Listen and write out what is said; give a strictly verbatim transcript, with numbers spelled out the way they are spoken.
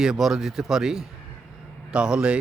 বড় দিতে পারি তাহলে।